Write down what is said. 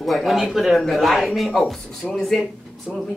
What, When do you put it under the light? You mean? Oh, soon as we